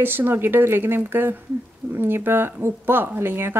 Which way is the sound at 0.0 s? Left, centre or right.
Right.